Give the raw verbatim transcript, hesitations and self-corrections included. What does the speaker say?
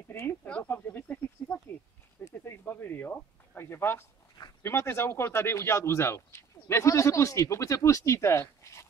Chytrý, tak doufám, že vy jste chytří taky. Vy jste se jich zbavili, jo? Takže vás, vy máte za úkol tady udělat uzel. Nesmíte se pustit, pokud se pustíte,